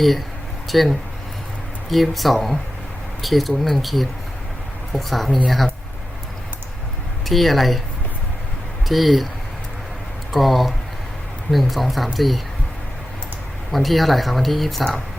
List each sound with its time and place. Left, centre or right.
0.7 s speech: centre
7.3 s speech: centre
8.9 s speech: centre
10.3 s speech: centre
13.7 s speech: centre